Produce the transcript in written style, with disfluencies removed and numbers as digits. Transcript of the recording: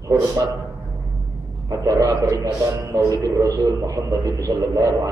Hormat acara peringatan Maulidir Rasul Muhammad sallallahu.